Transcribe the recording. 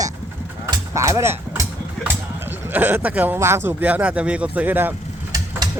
ขายปะเนี่ย ถ้าเกิดวางสูบเดียวน่าจะมีคนซื้อนะครับ